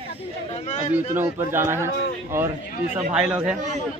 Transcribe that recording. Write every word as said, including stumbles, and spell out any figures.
अभी उतना ऊपर जाना है और ये सब भाई लोग हैं।